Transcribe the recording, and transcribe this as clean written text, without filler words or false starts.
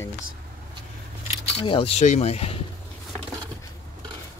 Oh yeah, let's show you my.